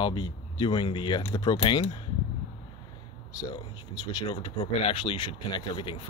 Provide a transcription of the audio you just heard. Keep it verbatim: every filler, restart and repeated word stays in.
I'll be doing the, uh, the propane. So you can switch it over to propane. Actually, you should connect everything first.